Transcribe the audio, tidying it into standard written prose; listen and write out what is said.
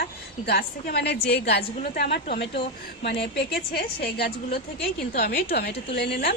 গাছ থেকে, মানে যে গাছগুলোতে আমার টমেটো মানে পেকেছে সেই গাছগুলো থেকেই কিন্তু আমি টমেটো তুলে নিলাম।